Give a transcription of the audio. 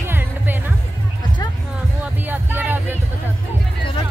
And पे ना। अच्छा हाँ, वो अभी आती है राबिया तो बताती है। चलो।